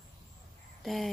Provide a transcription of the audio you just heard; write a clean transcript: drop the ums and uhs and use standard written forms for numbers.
Đây.